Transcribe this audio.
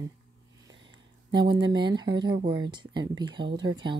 Now when the men heard her words and beheld her countenance,